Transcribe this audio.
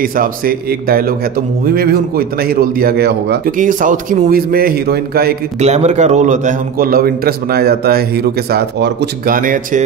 हिसाब से एक डायलॉग है तो मूवी में भी उनको इतना ही रोल दिया गया होगा, क्योंकि साउथ की मूवीज में हीरोइन का एक ग्लैमर का रोल होता है, उनको लव इंटरेस्ट बनाया जाता है हीरो के साथ और कुछ गाने अच्छे।